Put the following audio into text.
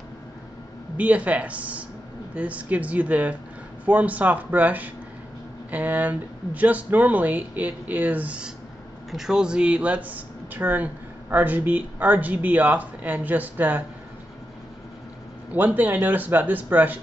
BFS. This gives you the form soft brush, and just normally it is Control Z. Let's turn RGB off, and just one thing I noticed about this brush.